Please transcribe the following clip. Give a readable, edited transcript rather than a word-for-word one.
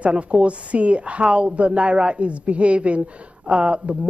And of course, see how the Naira is behaving. The